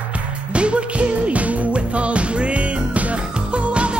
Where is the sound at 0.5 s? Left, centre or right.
Right.